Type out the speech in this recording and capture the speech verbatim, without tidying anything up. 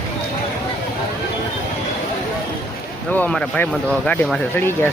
જો અમારા ભાઈ બંધો ગાડીમાંથી ચડી ગયા.